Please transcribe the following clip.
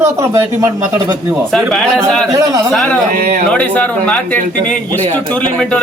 ಹತ್ರ ಭೇಟಿ ಮಾಡಿ ಮಾತಾಡ್ಬೇಕು ನೀವು. ಸರ್, ಬೇಡ ಸರ್. ಕೇಳೋಣ, ಅದೆಲ್ಲ. ಸರ್, ನೋಡಿ ಸರ್, ಒಂದ್ ಮಾತು ಹೇಳ್ತೀನಿ. ಇಷ್ಟು ಟೂರ್ನಿಮೆಂಟ್.